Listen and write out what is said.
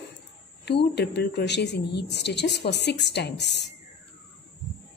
2 triple crochets in each stitches for 6 times.